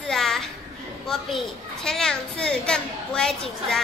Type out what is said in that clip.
啊，我比前两次更不会紧张。